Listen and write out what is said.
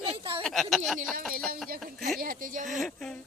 তাও একটু নিয়ে নিলাম, এলাম যখন খালি হাতে যাবো।